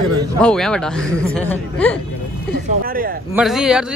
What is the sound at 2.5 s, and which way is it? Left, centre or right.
Speech, right.